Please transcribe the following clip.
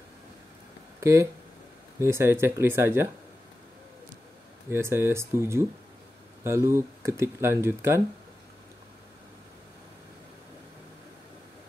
Oke, ini saya checklist saja. Ya, saya setuju. Lalu ketik lanjutkan.